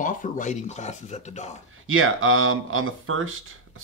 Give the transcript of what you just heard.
Offer writing classes at the Dodd. Yeah, on the first